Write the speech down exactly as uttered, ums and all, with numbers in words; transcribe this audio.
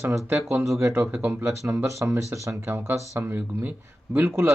समझते हैं conjugate of a complex number, सम्मिश्र संख्याओं का समयुग्मी। बिल्कुल।